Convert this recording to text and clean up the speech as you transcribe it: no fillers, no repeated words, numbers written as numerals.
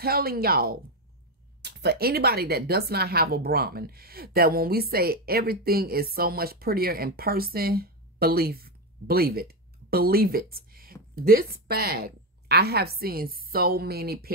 Telling y'all, for anybody that does not have a Brahmin, that when we say everything is so much prettier in person, believe it. Believe it. This bag, I have seen so many.